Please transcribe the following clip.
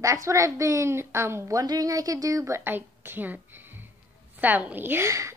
That's what I've been wondering I could do, but I can't. Sadly.